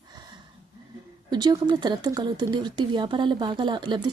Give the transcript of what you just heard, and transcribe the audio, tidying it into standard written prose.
ఉద్యోగంలో స్థిరత్వం కలుగుతుంది. వృత్తి వ్యాపారాలు బాగా లబ్ధి.